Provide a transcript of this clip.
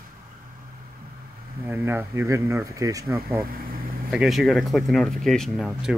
And you'll get a notification. Oh, well, I guess you got to click the notification now too.